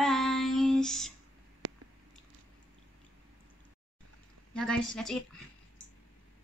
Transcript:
Guys. Yeah guys, let's eat.